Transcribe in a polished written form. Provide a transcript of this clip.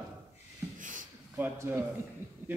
But in